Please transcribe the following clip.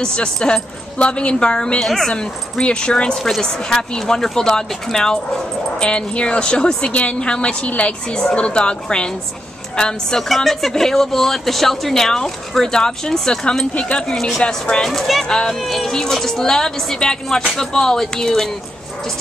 Is just a loving environment and some reassurance for this happy, wonderful dog to come out. And here he'll show us again how much he likes his little dog friends. So Comet's available at the shelter now for adoption, so come and pick up your new best friend. And he will just love to sit back and watch football with you and just